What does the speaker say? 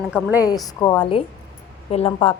పానకంలో వేసుకోవాలి. బెల్లం పాకం.